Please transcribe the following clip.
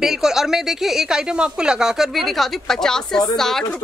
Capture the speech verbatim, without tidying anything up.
बिल्कुल। और मैं देखिए एक आइटम आपको लगाकर भी दिखाती हूँ, पचास से साठ।